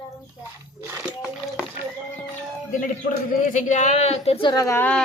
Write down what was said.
இது என்னடி இப்படி இருக்குது சங்கீதா? தெரிச்சு வராதா?